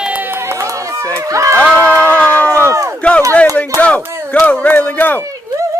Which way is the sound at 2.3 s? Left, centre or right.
Left.